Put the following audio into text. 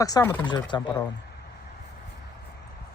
Так само тим жеребцем парований.